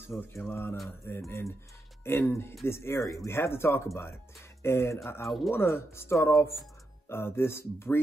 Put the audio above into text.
North Carolina, and in this area. We have to talk about it. And I want to start off this brief